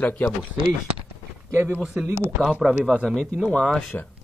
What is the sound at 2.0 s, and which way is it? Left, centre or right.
Speech, right.